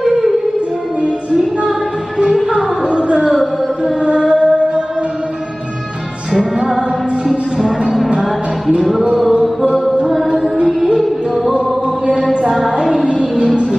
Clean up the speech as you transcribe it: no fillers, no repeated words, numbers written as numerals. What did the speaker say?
遇见你，亲爱的好哥哥，相亲相爱永不分离，永远在一起。